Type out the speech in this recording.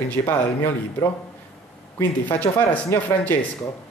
Principale del mio libro, quindi faccio fare al signor Francesco.